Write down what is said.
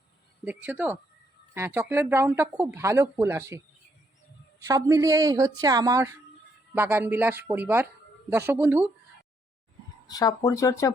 দেখছো তো? হ্যাঁ, চকলেট ব্রাউনটা খুব ভালো ফুল আসে। সব মিলিয়ে হচ্ছে আমার বাগান বিলাস পরিবার। দর্শক বন্ধু, সব পরিচর্যা।